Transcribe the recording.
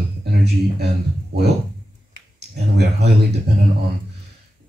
Energy and oil, and we are highly dependent on